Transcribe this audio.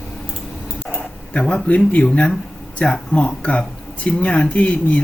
แต่ว่าพื้นผิวนั้นจะเหมาะกับชิ้นงานที่มี